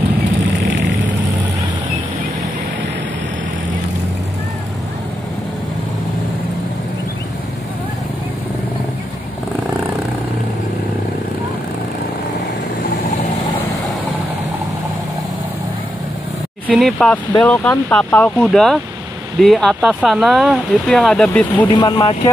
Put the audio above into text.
Di sini pas belokan Tapal Kuda, di atas sana itu yang ada bis Budiman Macet.